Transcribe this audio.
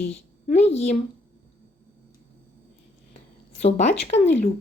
Не їм. Собачка не любить.